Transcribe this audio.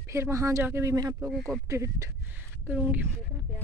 फिर वहाँ जाके भी मैं आप लोगों को अपडेट करूँगी।